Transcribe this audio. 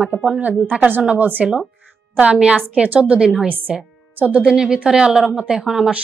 আমাকে 15 দিন থাকার জন্য বলছিল, তো আমি আজকে 14 দিন হয়েছে। 14 দিনের ভিতরে আল্লাহর রহমতে এখন আমার।